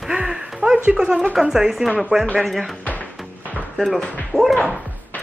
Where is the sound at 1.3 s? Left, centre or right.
Centre.